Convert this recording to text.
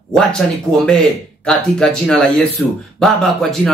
Wacha nikuombee katika jina la Yesu. Baba, kwa jina